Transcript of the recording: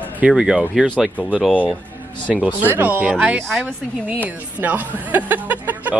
Here we go. Here's like the little single serving candies. I was thinking these. No.